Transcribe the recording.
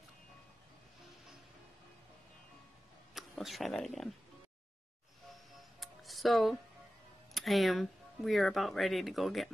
Let's try that again. So, we are about ready to go get